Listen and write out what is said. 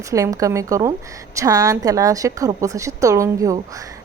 Flame कमी करून छान त्याला असे खरपूस असे तळून घेऊ.